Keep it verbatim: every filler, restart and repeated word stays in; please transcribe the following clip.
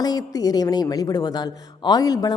ஆலயத்து இறைவனை வழிபடுவதால் ஆயுள் பலம்.